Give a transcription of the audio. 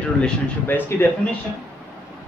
Relationship है। इसकी definition.